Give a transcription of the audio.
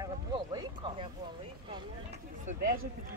Nebuvo laiko. Nebuvo laiko. Su vežu.